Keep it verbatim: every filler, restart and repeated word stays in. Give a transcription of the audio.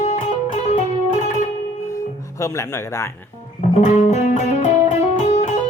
เพิ่มแหลมหน่อยก็ได้นะ